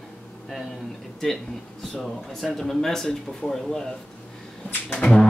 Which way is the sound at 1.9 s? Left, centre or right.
Centre.